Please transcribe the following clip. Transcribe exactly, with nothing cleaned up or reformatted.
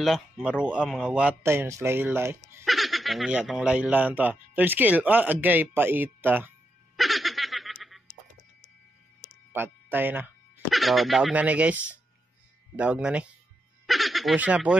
Marua mga watay yung Layla eh. Ang iya tong Layla to. Ah. Third skill. Ah, agay paita. Patay na. Pero daog na ni guys. Daog na ni. Push na, push.